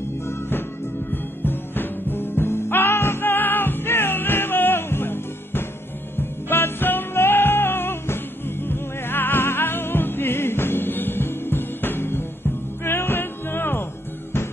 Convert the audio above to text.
Although I'll still live on, but so lonely I'll be. Thrill is gone.